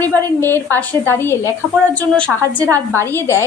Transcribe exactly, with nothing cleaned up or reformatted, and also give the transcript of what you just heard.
পরিবারের মেয়ের পাশে দাঁড়িয়ে লেখাপড়ার জন্য সাহায্যের হাত বাড়িয়ে দেয়।